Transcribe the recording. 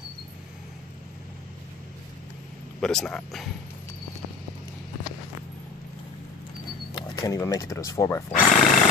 But it's not. I can't even make it to this 4x4.